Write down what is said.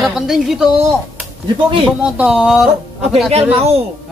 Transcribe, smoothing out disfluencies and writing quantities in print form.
Penting gitu. Jipuk ki. Jipuk motor. Oh, bengkel mau.